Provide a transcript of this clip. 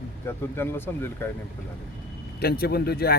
त्यातून त्यांना समजेल काय नेमकं झालं. त्यांचे बंधू जे आहेत.